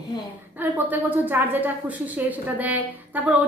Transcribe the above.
তাহলে প্রত্যেক বছর যার যেটা খুশি সে সেটা দেয়। তারপর।